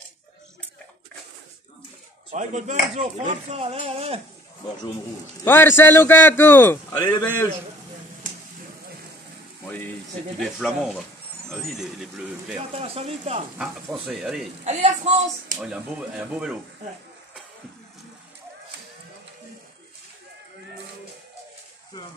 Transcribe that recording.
Vai col Belgio, forza, allez, allez. Bord jaune rouge. Forza Lukaku! Allez les Belges! Oui, c'est des Flamands, là. Ah oui, les bleus clairs. La salita. Ah, français, allez. Allez la France! Oh, il a un beau vélo.